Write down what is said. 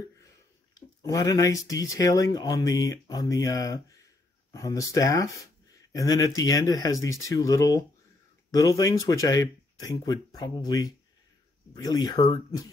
A lot of nice detailing on the staff. And then at the end, it has these two little things, which I think would probably really hurt.